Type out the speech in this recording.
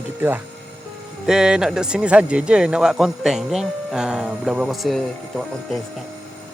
Gitu lah. Kita nak duduk sini saja je, nak buat konten kan. Bulan-bulan puasa kita buat konten sikit.